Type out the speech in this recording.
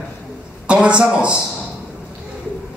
Comenzamos.